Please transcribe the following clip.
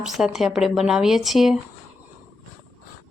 સાથે આપણે બનાવીએ છીએ.